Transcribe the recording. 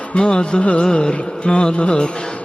Ne olur, ne olur.